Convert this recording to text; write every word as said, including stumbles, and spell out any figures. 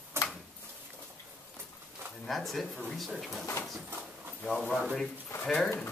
And that's it for research methods. Y'all ready, prepared?